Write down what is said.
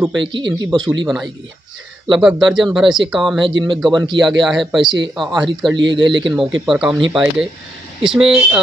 रुपए की इनकी वसूली बनाई गई है। लगभग दर्जन भर ऐसे काम हैं जिनमें गबन किया गया है, पैसे आहरित कर लिए गए लेकिन मौके पर काम नहीं पाए गए। इसमें।